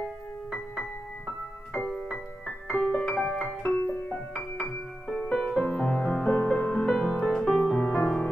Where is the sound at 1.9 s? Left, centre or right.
Centre.